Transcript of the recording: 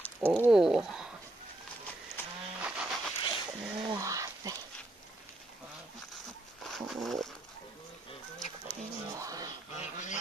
哦，哇塞！哦，哇。